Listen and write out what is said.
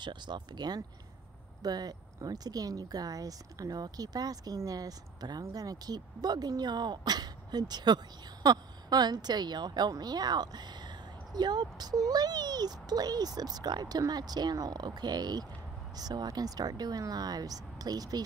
Shuts off again. But once again, you guys, I know I keep asking this, but I'm going to keep bugging y'all until y'all help me out. Y'all, please, please subscribe to my channel, okay? So I can start doing lives. Please, please.